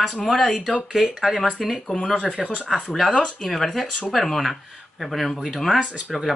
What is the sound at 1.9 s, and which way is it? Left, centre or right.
Speech, centre.